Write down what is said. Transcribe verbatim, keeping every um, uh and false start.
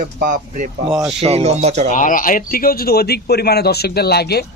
বাপ রে বাপ, সেই লম্বা চড়া। আর এর থেকেও যদি অধিক পরিমাণে দর্শকদের লাগে।